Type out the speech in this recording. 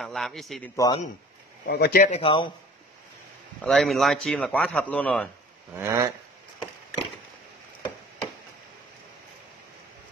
Làm ít Đình Tuấn có chết hay không? Ở đây mình livestream là quá thật luôn rồi. Đấy.